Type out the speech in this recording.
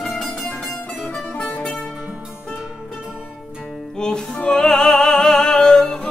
O fado.